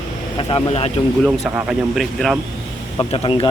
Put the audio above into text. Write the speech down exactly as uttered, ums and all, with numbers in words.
Kasama lahat yung gulong sa kanyang brake drum. Pagtatanggal.